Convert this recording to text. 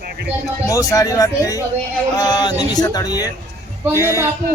બહુ સારી વાત કરી નિમિષા તડવીએ કે.